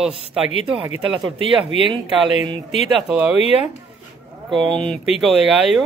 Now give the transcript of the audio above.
Los taquitos, aquí están las tortillas bien calentitas todavía, con pico de gallo.